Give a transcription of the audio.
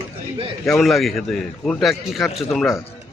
কেমন লাগে খেতে? কোনটা কি খাচ্ছ তোমরা?